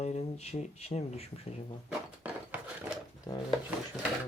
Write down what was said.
Dairenin içine mi düşmüş acaba? Dairenin içi düşmüş.